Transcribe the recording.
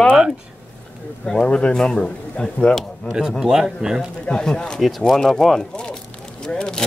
Black. Why would they number that one? It's black, man. It's one of one.